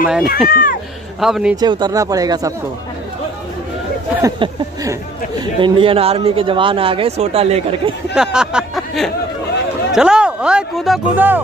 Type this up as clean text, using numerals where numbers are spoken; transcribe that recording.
मैंने अब नीचे उतरना पड़ेगा सबको। इंडियन आर्मी के जवान आ गए सोटा लेकर के। चलो ओए कूदो कूदो।